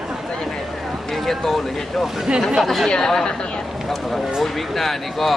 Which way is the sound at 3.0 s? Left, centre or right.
Centre.